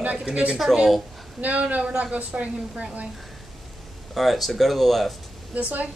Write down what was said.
Give me control. No, no, we're not ghost fighting him currently. Alright, so go to the left. This way?